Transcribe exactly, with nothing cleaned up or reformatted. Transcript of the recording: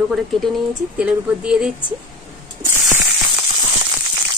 করে কেটে নিয়েছি, তেলের উপর দিয়ে দিচ্ছি।